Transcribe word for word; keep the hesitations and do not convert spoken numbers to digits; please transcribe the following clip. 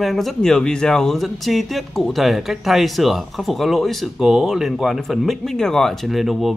Có rất nhiều video hướng dẫn chi tiết cụ thể cách thay sửa, khắc phục các lỗi sự cố liên quan đến phần mic mic nghe gọi trên Lenovo.